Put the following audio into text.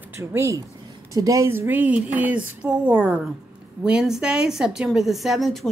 To read. Today's read is for Wednesday, September the 7th,